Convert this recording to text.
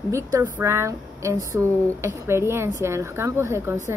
Viktor Frankl, en su experiencia en los campos de